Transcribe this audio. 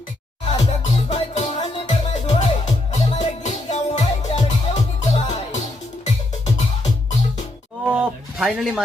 જગદીશભાઈ ચૌહાણની ફરમાઈશ હોય અને મારે ગીત ગાવું હોય ત્યારે કેવું ગીત ગવાય? તો ફાઇનલી.